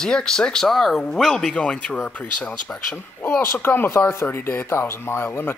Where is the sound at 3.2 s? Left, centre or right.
Left.